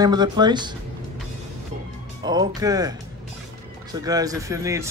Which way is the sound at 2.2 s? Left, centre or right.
Centre.